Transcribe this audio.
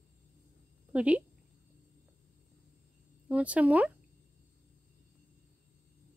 Pootie? You want some more?